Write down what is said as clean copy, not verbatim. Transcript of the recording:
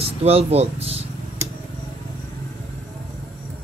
12 volts.